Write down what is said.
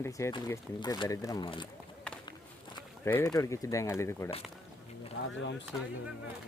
చేతులకి ఇస్తే ఇంతే దరిద్రం. వాళ్ళు ప్రైవేట్ వాడికి ఇచ్చి ఇది కూడా. రాజవంశీయులు.